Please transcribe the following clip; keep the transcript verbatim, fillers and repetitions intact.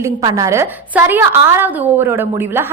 பண்ணாரு. சரியா ஆறாவது ஓவரோட முடிவுல.